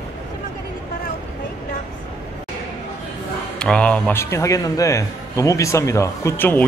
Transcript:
아, 맛있긴 하겠는데 너무 비쌉니다. 9.5.